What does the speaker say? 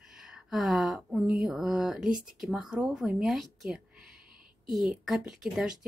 У нее листики махровые, мягкие, и капельки дождя.